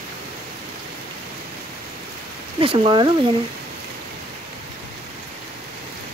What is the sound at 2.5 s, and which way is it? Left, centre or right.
Speech, right.